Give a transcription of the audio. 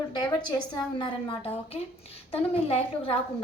Divert చేస్తూ ఉన్నారనమాట. Okay, తను మీ లైఫ్లోకి రాకుండా.